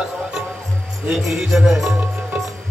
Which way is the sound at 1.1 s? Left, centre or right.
Centre.